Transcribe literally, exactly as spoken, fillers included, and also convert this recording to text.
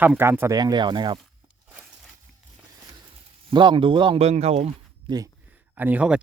ทำการแสดงแล้วนะครับ ลองดูลองเบิ้งครับผม นี่ อันนี้เขาก็